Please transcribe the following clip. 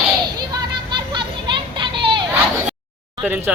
GO number 10 వెంటనే. పరిష్కరించాలి.